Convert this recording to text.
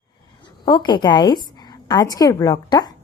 Okay guys, আজকের ব্লগটা।